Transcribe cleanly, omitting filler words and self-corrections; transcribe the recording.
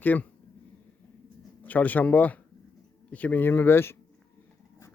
Ekim Çarşamba 2025.